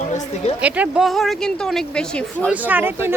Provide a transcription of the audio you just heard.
এটার বহর কিন্তু অনেক বেশি, ফুল 3.5।